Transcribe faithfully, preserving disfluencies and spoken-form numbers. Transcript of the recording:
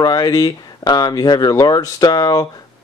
Variety. Um, you have your large style,